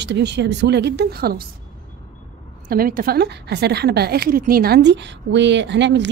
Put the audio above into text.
بيمشي فيها بسهولة جدا. خلاص تمام اتفقنا. هسرح أنا بقى آخر اتنين عندي وهنعمل دي.